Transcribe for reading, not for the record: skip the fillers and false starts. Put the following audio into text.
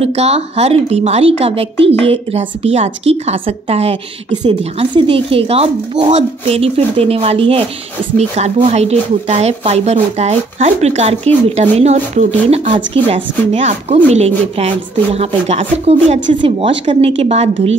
का, हर बीमारी का व्यक्ति ये रेसिपी आज की खा सकता है। इसे ध्यान से देखिएगा, बहुत बेनिफिट देने वाली है। इसमें कार्बोहाइड्रेट होता है, फाइबर होता है, हर प्रकार के विटामिन और प्रोटीन आज की रेसिपी में आपको मिलेंगे फ्रेंड्स। तो यहाँ पे गाजर को भी अच्छे से वॉश करने के बाद धुल